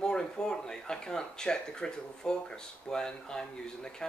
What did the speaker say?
More importantly, I can't check the critical focus when I'm using the camera.